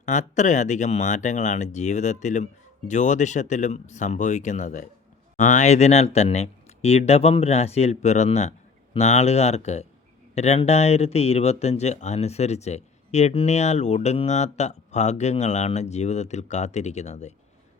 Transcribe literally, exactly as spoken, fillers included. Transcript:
അത്രയധികം മാറ്റങ്ങളാണ് ജീവിതത്തിലും ജ്യോതിഷത്തിലും സംഭവിക്കുന്നത്. ആയതിനാൽ തന്നെ ഇടവം രാശിയിൽ പിറന്ന നാളുകാർക്ക് രണ്ടായിരത്തി ഇരുപത്തഞ്ച് അനുസരിച്ച് എണ്ണിയാൽ ഒടുങ്ങാത്ത ഭാഗ്യങ്ങളാണ് ജീവിതത്തിൽ കാത്തിരിക്കുന്നത്.